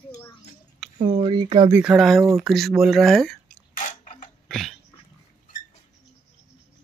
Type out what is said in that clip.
और ईका भी खड़ा है, वो क्रिस बोल रहा है।